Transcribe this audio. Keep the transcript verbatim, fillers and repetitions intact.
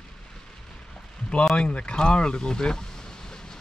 Blowing the car a little bit.